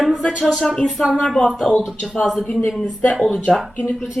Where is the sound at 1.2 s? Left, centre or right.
Centre.